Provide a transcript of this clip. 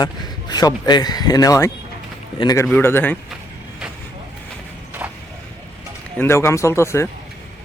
সব এনে হয়, এনেকার ভিউটা দেখাই। এন্দেও কাম চলতেছে।